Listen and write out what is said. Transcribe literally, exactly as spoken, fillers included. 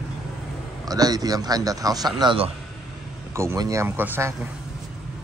Ở đây thì em Thanh đã tháo sẵn ra rồi, cùng anh em quan sát nhé.